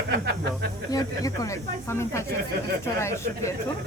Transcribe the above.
No. Jakkolwiek, pamiętacie wczorajszy wieczór?